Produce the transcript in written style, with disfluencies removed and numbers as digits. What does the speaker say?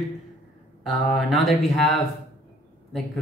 Now that we have like